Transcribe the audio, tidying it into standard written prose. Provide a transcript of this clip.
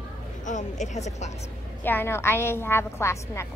It has a clasp. Yeah, I know. I have a clasp necklace.